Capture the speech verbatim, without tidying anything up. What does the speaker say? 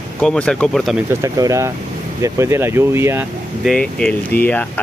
Cómo está el comportamiento de esta quebrada después de la lluvia del día.